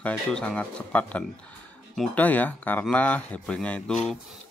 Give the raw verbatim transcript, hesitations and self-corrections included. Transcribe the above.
Itu sangat cepat dan mudah ya, karena hebelnya itu.